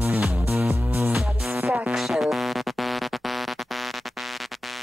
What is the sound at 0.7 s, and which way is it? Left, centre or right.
Music, right.